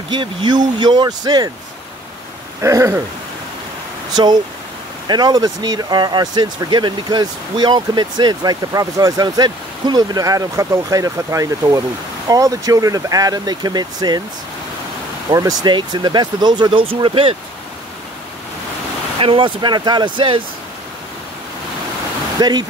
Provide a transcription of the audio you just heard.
Forgive you your sins. So, and all of us need our sins forgiven because we all commit sins. Like the Prophet ﷺ said, Kullu ibn Adam khata'u khayra khata'in tawwabun. All the children of Adam, they commit sins or mistakes, and the best of those are those who repent. And Allah subhanahu wa ta'ala says that He